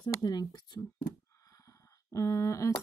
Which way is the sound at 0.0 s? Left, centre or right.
Left.